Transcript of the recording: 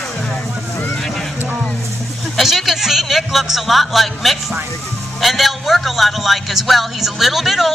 As you can see, Nick looks a lot like Mick, and they'll work a lot alike as well. He's a little bit older.